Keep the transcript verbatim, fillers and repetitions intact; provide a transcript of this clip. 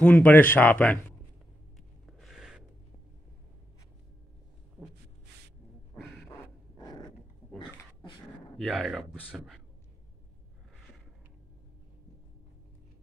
खून बड़े शार्प हैं। ये आएगा गुस्से में।